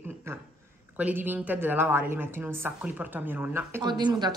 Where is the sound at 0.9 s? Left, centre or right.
Centre.